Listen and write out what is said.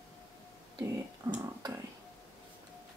Ah, ok.